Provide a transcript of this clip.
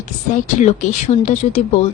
Exact লোকেশনটা যদি বলতে।